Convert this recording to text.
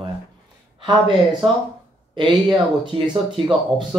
거야. 합에서 A하고 D에서 D가 없어.